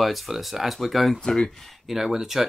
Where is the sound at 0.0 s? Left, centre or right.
Centre.